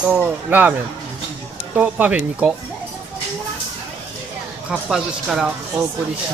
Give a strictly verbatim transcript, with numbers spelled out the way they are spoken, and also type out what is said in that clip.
とラーメンとパフェにこ。かっぱ寿司からお送りし